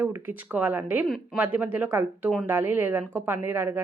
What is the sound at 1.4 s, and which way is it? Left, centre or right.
A woman's voice, right.